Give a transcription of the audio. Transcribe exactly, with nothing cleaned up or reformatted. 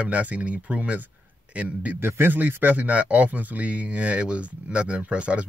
Have not seen any improvements, and defensively, especially not offensively. Yeah, it was nothing impressive. I just